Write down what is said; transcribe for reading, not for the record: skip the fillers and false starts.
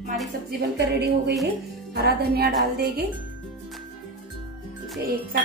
हमारी सब्जी बनकर रेडी हो गई है। हरा धनिया डाल देंगे, इसे एक साथ।